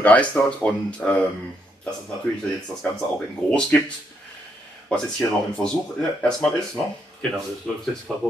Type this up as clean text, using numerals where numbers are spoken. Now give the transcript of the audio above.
Begeistert und dass es natürlich jetzt das Ganze auch in groß gibt, was jetzt hier noch im Versuch erstmal ist. Ne? Genau, das läuft jetzt ein paar Wochen.